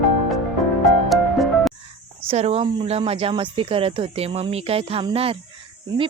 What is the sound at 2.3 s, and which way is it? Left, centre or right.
Speech, right.